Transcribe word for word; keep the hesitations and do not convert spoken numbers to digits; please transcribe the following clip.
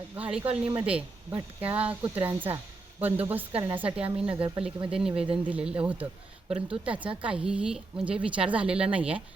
घाळी कॉलनीमध्ये भटक्या कुत्र्यांचा बंदोबस्त करण्यासाठी आम्ही नगरपालिकेमध्ये निवेदन दिलेलं होतं, परंतु त्याचा काहीही म्हणजे विचार झालेला नाही आहे.